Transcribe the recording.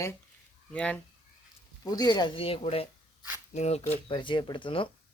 ഞാൻ പുതിയൊരു അതിഥിയെ കൂടെ നിങ്ങൾക്ക് പരിചയപ്പെടുത്തുന്നു.